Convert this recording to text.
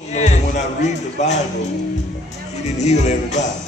When I read the Bible, he didn't heal everybody.